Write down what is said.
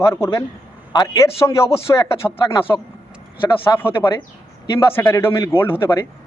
ব্যবহার করবেন। আর এর সঙ্গে অবশ্যই একটা ছত্রাকনাশক, সেটা সাফ হতে পারে কিংবা সেটা রিডোমিল গোল্ড হতে পারে।